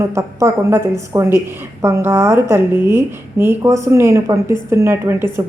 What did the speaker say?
తప్పకుండా తెలుసుకోండి. బంగారు తల్లి, నీకోసం నేను పంపిస్తున్నటువంటి.